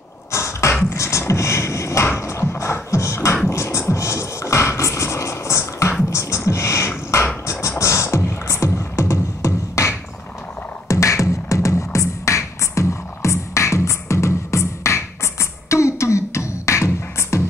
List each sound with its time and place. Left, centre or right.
0.3 s beatboxing: left
3.4 s music: left
6.0 s beatboxing: left
7.1 s music: left
7.4 s beatboxing: left
10.9 s music: left